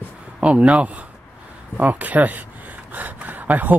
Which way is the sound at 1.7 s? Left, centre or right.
Right.